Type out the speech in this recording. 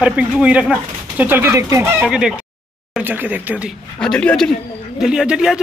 अरे पिंकू को ही रखना, चल चल के देखते हैं, चल के देखते हैं, चल के देखते हैं। आ जल्दी, आ जल्दी, जल्दी आ, जल्दी आ।